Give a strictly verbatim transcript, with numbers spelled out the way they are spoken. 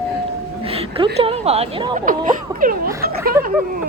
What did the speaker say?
그렇게 하는 거 아니라고. 그럼 어떡하라고.